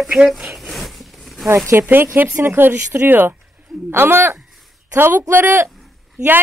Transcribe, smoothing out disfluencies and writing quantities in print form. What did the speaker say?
Kepek. Ha, kepek hepsini karıştırıyor. Ama tavukları.